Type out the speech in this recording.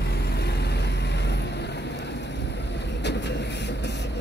(no speech)